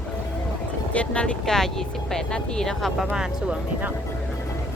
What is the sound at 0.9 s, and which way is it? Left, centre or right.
Speech, left.